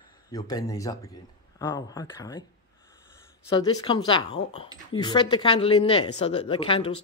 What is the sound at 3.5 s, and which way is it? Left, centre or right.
Speech, centre.